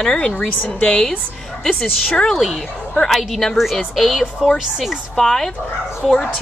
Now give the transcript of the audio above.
In recent days. This is Shirley. Her ID number is A46542.